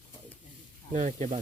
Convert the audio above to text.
Nah, keba.